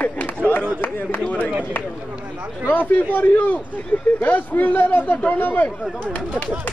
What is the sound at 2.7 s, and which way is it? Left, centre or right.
A man's voice, left.